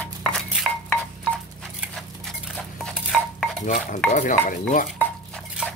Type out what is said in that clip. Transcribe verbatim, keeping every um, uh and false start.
ยั่วหันตัวพี่น้องมาเลยยั่ว